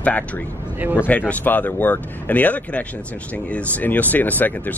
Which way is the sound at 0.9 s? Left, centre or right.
Left.